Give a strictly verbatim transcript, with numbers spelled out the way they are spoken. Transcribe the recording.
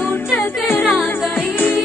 टकरा गई।